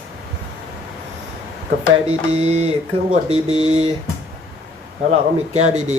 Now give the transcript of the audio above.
กาแฟดีๆ เครื่องบดดีๆ แล้วเราก็มีแก้วดีๆ